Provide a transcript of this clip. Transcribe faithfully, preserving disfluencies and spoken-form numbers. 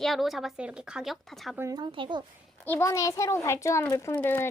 지하로 잡았어요. 이렇게 가격 다 잡은 상태고 이번에 새로 발주한 물품들.